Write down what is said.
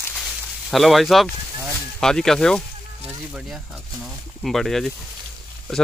Hello भाई साहब। हाँ जी। हाँ जी, कैसे हो? बस जी बढ़िया, आप सुनाओ। बढ़िया जी। अच्छा।